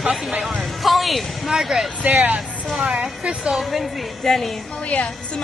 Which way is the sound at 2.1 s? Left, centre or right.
Right.